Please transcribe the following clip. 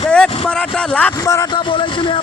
एक मराठा लाख मराठा बोलायची मी.